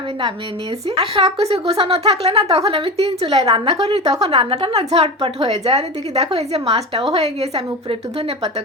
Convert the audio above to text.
আমি নামিয়ে নিয়েছি। আর সব কিছু গোছানো থাকলে না তখন আমি তিন চুলায় রান্না করি, তখন রান্নাটা না ঝটপট হয়ে যায়। আর এদিকে দেখো এই যে মাছটাও হয়ে গিয়েছে, আমি উপরে একটু ধনে পাতা।